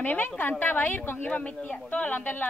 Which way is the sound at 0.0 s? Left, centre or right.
Left.